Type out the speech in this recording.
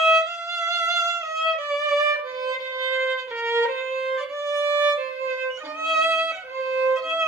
(no speech)